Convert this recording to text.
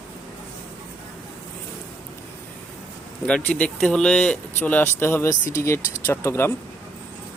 গাড়িটি দেখতে হলে চলে আসতে হবে সিটি গেট, চট্টগ্রাম।